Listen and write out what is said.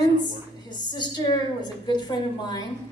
His sister was a good friend of mine.